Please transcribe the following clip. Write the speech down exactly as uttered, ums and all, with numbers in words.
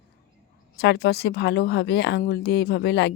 চারপাশে ভালোভাবে আঙুল দিয়ে এইভাবে লাগিয়ে।